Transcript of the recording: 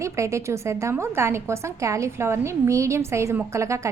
ఇప్పుడైతే చూసేద్దాము. దానికోసం క్యాలీఫ్లవర్ని మీడియం సైజు ముక్కలుగా కట్